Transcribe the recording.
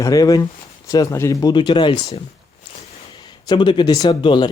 Гривень. Це, значить, будуть рельси. Це буде 50 доларів.